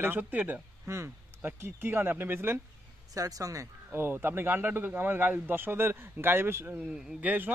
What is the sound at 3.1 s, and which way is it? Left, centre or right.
Speech, right.